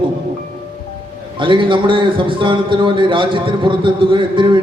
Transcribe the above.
അല്ലെങ്കിൽ നമ്മുടെ സംസ്ഥാനത്തിനോ അല്ലെങ്കിൽ രാജ്യത്തിന് പുറത്ത് എന്തിനു വേണ്ടി.